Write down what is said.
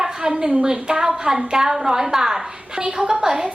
ราคา 19,900 บาททีนี้เขาก็เปิดให้